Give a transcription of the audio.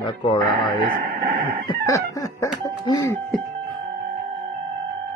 Akora eyes.